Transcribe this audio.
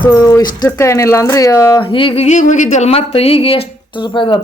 So ಇಷ್ಟಕ್ಕೆ ಏನಿಲ್ಲ ಅಂದ್ರೆ ಈಗ ಈಗ ಹೋಗಿದ್ವಲ್ಲ, ಮತ್ತೆ ಈಗ ಎಷ್ಟು ರೂಪಾಯಿದು?